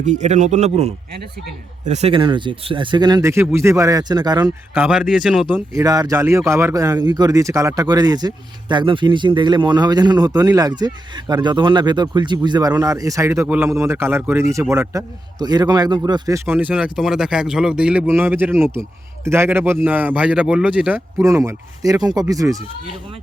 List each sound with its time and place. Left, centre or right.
0.0 s a man's voice: right
4.7 s a man's voice: centre